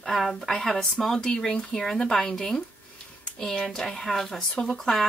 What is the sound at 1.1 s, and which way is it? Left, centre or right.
Speech, centre.